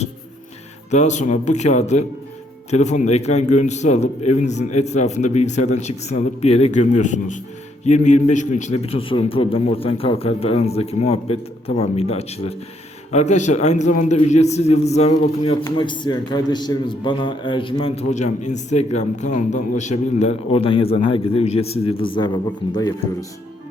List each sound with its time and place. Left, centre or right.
0.9 s a man's voice: left